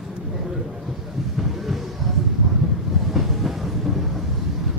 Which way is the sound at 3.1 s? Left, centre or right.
Centre.